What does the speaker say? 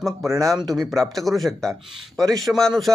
परिणाम तुम्ही प्राप्त करू शकता. परिश्रमानुसार.